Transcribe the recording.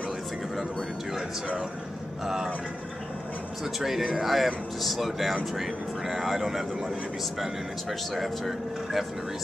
Really think of another way to do it. So trading, I am just slowed down trading for now. I don't have the money to be spending, especially after having to